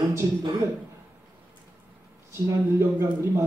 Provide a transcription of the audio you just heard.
책인데 지난 1년간 우리.